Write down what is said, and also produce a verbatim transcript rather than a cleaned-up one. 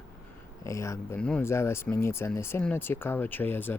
Якби, ну, зараз мені це не сильно цікаво, що я.